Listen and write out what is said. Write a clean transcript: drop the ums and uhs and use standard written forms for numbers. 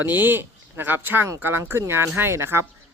อนนี้นะครับช่างกำลังขึ้นงานให้นะครับ